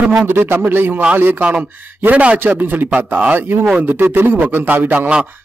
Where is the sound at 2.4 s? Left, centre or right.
Right.